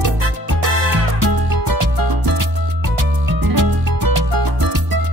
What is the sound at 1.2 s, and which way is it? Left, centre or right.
Music, right.